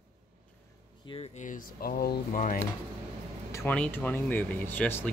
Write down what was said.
Here is all my 2020 movies, just